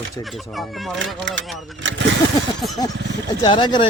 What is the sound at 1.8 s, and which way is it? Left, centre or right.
Speech, right.